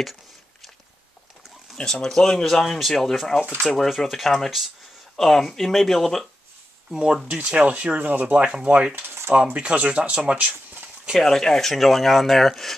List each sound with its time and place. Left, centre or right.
1.8 s speech: centre
7.2 s speech: right
8.9 s a sound: right
9.3 s speech: right
10.3 s speech: right
11.1 s speech: centre